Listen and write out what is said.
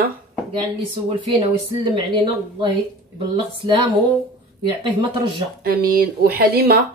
كاع اللي يسول فينا ويسلم علينا الله يبلغ سلامه ويعطيه ما ترجى. امين. وحليمه.